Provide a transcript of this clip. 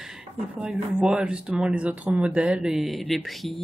Il faudrait que je vois justement les autres modèles et les prix.